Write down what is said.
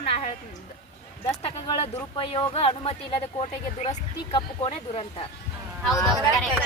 ನಾ ಹೇಳ್ತೀನಿ. ದಸ್ತಕಗಳ ದುರುಪಯೋಗ, ಅನುಮತಿ ಇಲ್ಲದೆ ಕೋಟೆಗೆ ದುರಸ್ತಿ, ಕಪ್ಪು ಕೋಣೆ ದುರಂತ. ಹೌದು.